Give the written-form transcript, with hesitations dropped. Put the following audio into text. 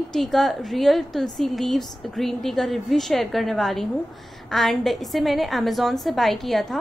T का real Tulsi leaves green tea का review share करने वाली हूँ। एंड इसे मैंने अमेज़ोन से बाय किया था।